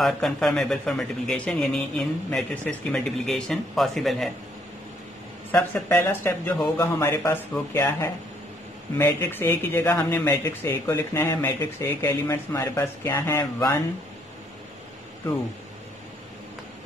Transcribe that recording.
Are conformable for multiplication, यानी इन matrices की multiplication possible है। सबसे पहला स्टेप जो होगा हमारे पास वो क्या है, मैट्रिक्स ए की जगह हमने मैट्रिक्स ए को लिखना है। मैट्रिक्स ए के एलिमेंट्स हमारे पास क्या हैं, 1 2।